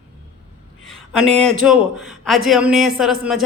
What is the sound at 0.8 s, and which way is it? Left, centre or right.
A man's voice, centre.